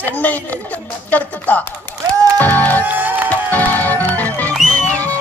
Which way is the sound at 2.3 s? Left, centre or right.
Left.